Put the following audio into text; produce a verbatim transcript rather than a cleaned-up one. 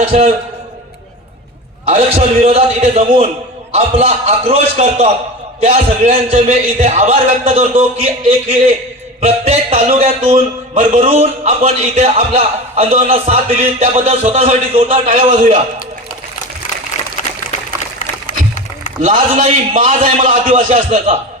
आरक्षण आरक्षण विरोधात इथे जमून आपला आक्रोश करतात, त्या सगळ्यांचे मी इथे आभार व्यक्त करतो की एक एक प्रत्येक तालुक्यातून भरभरून आपण इथे आपल्या आंदोलनात साथ दिली, त्याबद्दल स्वतःसाठी जोरदार टाळ्या वाजवूया. लाज नाही, माज आहे मला आदिवासी असल्याचा.